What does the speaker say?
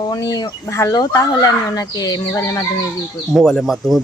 উনি ভালো, তাহলে আমি ওনাকে মোবাইলের মাধ্যমে বিয়ে করব। মোবাইলের মাধ্যমে।